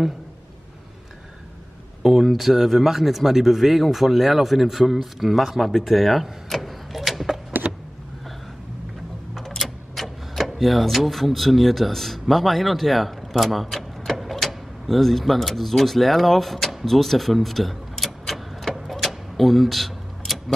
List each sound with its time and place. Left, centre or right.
2.2 s speech: centre
5.7 s speech: centre
6.5 s a sound: centre
7.7 s power windows: right
9.6 s speech: centre
13.7 s vehicle: centre
14.1 s speech: centre
18.9 s a sound: centre